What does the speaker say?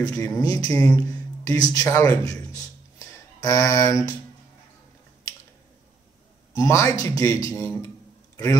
Meeting these challenges and mitigating.